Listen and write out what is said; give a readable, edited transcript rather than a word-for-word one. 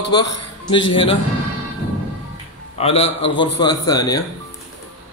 المطبخ نجي هنا على الغرفة الثانية.